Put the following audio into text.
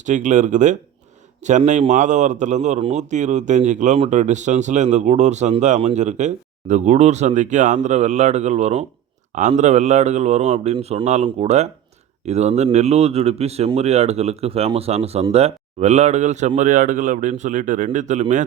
டிஸ்ட்ரிக்டில் இருக்குது. சென்னை மாதவரத்துலேருந்து ஒரு 125 கிலோமீட்டர் டிஸ்டன்ஸில் இந்த கூடூர் சந்தை அமைஞ்சிருக்கு. இந்த கூடூர் சந்தைக்கு ஆந்திர வெள்ளாடுகள் வரும். ஆந்திர வெள்ளாடுகள் வரும் அப்படின்னு சொன்னாலும் கூட இது வந்து நெல்லூர் ஜுடிப்பி செம்மறி ஆடுகளுக்கு ஃபேமஸான சந்தை. வெள்ளாடுகள் செம்மறி ஆடுகள் அப்படின்னு சொல்லிட்டு ரெண்டுத்துலையுமே.